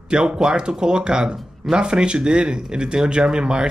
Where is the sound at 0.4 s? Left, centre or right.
Right.